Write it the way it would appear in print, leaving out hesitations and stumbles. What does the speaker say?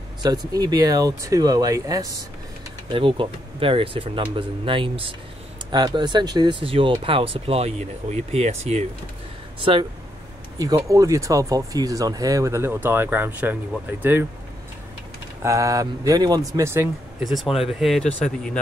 So it's an EBL 208S. They've all got various different numbers and names, but essentially this is your power supply unit, or your PSU. So you've got all of your 12 volt fuses on here with a little diagram showing you what they do. The only one that's missing is this one over here, just so that you know.